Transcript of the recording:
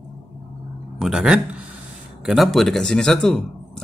Mudah kan? Kenapa dekat sini 1?